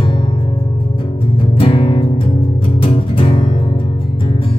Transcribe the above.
(no speech)